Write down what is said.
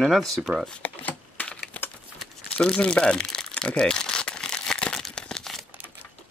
Another super art. So this isn't bad. Okay.